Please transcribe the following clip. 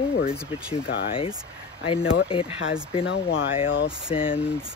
Words with you guys. I know it has been a while since